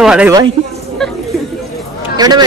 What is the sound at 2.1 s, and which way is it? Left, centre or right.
Speech, centre.